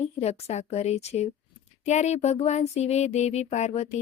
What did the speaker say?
રક્ષા કરે છે. ત્યારે ભગવાન શિવે દેવી પાર્વતી.